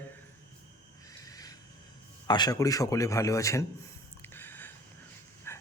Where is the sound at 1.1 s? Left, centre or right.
Centre.